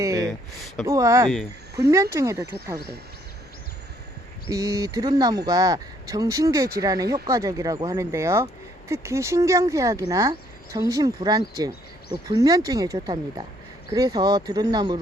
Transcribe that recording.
예. 또한 예. 불면증에도 좋다고 그래요. 이 드름나무가 정신계 질환에 효과적이라고 하는데요. 특히 신경쇠약이나 정신불안증, 또 불면증에 좋답니다. 그래서 드름나무를